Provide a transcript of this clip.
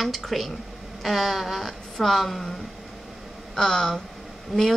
Hand cream from New.